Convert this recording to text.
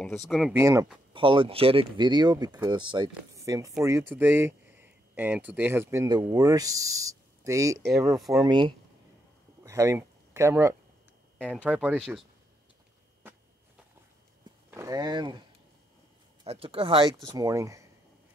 This is going to be an apologetic video because I filmed for you today, and today has been the worst day ever for me, having camera and tripod issues. And I took a hike this morning.